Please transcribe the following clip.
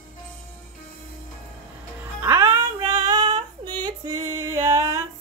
Amra miti.